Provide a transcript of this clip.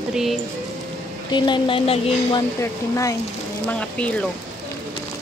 399 naging 139. Yung mga pilo.